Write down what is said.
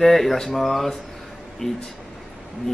でいらします。1、2。